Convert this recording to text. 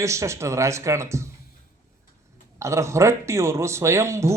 ಆಯುಷ್ಯಷ್ಟದ ರಾಜಕಾರಣದ. ಅದರ ಹೊರಟ್ಟಿಯವರು ಸ್ವಯಂಭೂ.